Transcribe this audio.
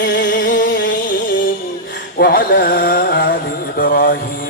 وعلى آل إبراهيم.